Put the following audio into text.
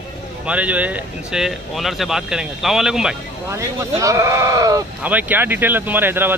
हमारे जो है इनसे ओनर से बात करेंगे। अस्सलाम वालेकुम भाई। वालेकुम अस्सलाम। हाँ भाई, क्या डिटेल है तुम्हारे हैदराबाद?